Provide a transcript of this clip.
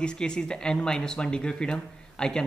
This case is the n minus 1 degree of freedom. I can